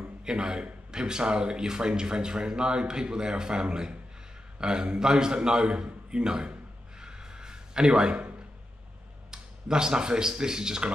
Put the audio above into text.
You know, people say, oh, your friends, your friends, your friends. No, people there are family. And those that know, you know. Anyway, that's enough of this. This has just gone